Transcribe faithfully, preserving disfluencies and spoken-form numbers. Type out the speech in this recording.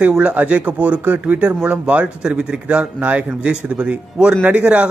உள்ள அஜய் கபூருக்கு ட்விட்டர் மூலம் வாழ்த்து தெரிவித்திருக்கிறார் நாயகன் விஜய் சேதுபதி. ஒரு நடிகராக.